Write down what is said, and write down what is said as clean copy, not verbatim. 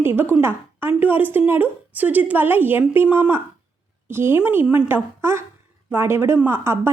ఇవ్వకుండా అంటూ అరుస్తున్నాడు సుజిత్ వాళ్ళ ఎంపీ మామ. ఏమని ఇమ్మంటావు? వాడెవడో మా అబ్బాయి.